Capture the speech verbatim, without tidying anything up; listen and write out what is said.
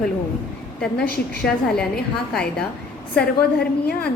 होऊन त्यांना शिक्षा झाल्याने हा कायदा सर्वधर्मीय.